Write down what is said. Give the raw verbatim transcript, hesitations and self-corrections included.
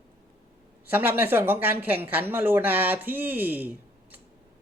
สำหรับในส่วนของการแข่งขันมาโลนาที่